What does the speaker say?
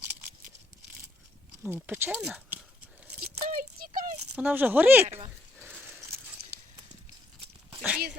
Ну, печена. Тікай, тікай. Вона вже горить. Перерва. Тоді.